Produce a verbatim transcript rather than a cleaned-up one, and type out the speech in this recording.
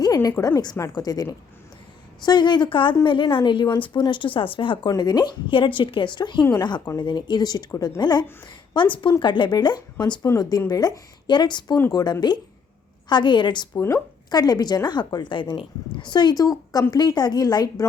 ಎಣ್ಣೆ ಕೂಡ mix ಮಾಡ್ಕೊತಿದ್ದೀನಿ. So ಈಗ ಇದು ಕಾದ್ಮೇಲೆ ನಾನು ಇಲ್ಲಿ ಒಂದು ಸ್ಪೂನಷ್ಟು ಸಾಸಿವೆ ಹಾಕ್ಕೊಂಡಿದ್ದೀನಿ, ಎರಡು ಚಿಟಿಕೆಯಷ್ಟು ಹಿಂಗುನ ಹಾಕ್ಕೊಂಡಿದ್ದೀನಿ. ಇದು ಚಿಟ್ಕುಟಿದ್ಮೇಲೆ ಒಂದು ಸ್ಪೂನ್ ಕಡಲೆಬೇಳೆ, ಒಂದು ಸ್ಪೂನ್ ಉದ್ದಿನಬೇಳೆ, ಎರಡು ಸ್ಪೂನ್ ಗೋಡಂಬಿ, ಹಾಗೆ ಎರಡು ಸ್ಪೂನು ಕಡಲೆ ಬೀಜನ ಹಾಕ್ಕೊಳ್ತಾ ಇದ್ದೀನಿ. ಸೊ ಇದು ಕಂಪ್ಲೀಟಾಗಿ ಲೈಟ್ ಬ್ರೌನ್.